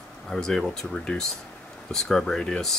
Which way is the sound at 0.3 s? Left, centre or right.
Centre.